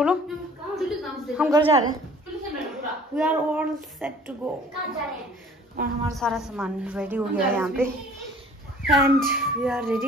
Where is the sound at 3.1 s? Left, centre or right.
Centre.